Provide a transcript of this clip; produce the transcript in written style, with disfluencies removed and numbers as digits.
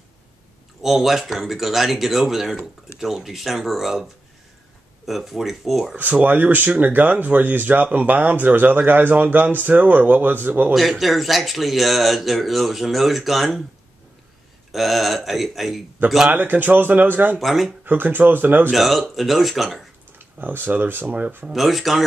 All Western, because I didn't get over there until December of 44. So while you were shooting the guns, were you dropping bombs? There was other guys on guns too, or what was it? What was There's actually there was a nose gun. The pilot controls the nose gun? Pardon me? Who controls the nose gun? No, a nose gunner. Oh, so there's somebody up front. Nose gunner.